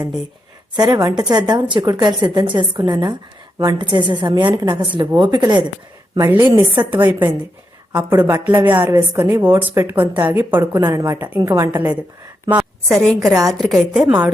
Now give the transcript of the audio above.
అండి. సరే వంట చేద్దామని చిక్కుడుకాయలు సిద్ధం చేసుకున్నానా. వంట చేసే సమయానికి నాకు అసలు ఓపిక లేదు, మళ్ళీ నిస్సత్తువైపోయింది. అప్పుడు బట్టలు అవి ఆరవేసుకొని ఓట్స్ పెట్టుకొని తాగి పడుకున్నాను అనమాట. ఇంకా వంట లేదు. సరే ఇంకా రాత్రికైతే మామిడి.